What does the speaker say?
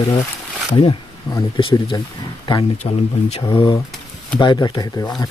होइन, अनि त्यसरी चाहिँ टाँग्ने चलन पनि छ। बाहिर राख्दाखेरि त।